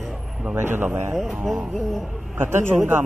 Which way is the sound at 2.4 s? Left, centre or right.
Right.